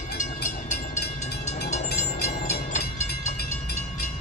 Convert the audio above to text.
(no speech)